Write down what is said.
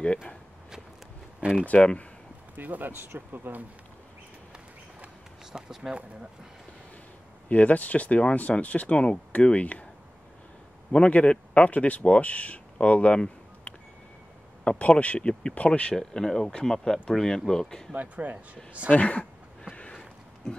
It. And you've got that strip of stuff that's melting in it. Yeah, that's just the ironstone. It's just gone all gooey. When I get it after this wash, I'll polish it. You polish it, and it'll come up that brilliant look. My precious.